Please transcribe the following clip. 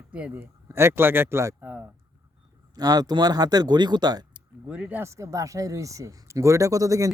টাকা দিয়ে। 1 লাখ, 1 লাখ। হ্যাঁ। আর তোমার হাতের ঘড়ি কোথায়? ঘড়িটা আজকে বাসায় রয়েছে। ঘড়িটা কত থেকে?